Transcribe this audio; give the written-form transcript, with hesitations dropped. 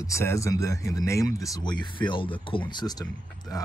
It says in the name, this is where you fill the coolant system.